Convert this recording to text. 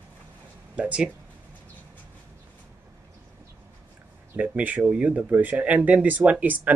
That's it. Let me show you the version. And then this one is